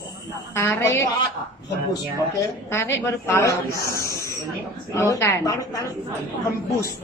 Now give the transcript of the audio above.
Tarik. Kuat, hembus. Okey. Tarik baru keluar. Keluarkan. Tarik, tarik, hembus.